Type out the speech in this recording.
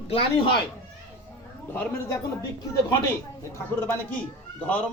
গ্লানি হয়, ধর্মের যখন বিকৃত ঘটে, ঠাকুরের মানে কি ধর্ম।